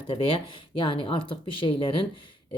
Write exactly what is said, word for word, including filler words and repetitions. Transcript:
Mertebeye, yani artık bir şeylerin.